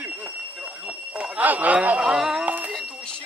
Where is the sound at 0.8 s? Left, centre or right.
Right.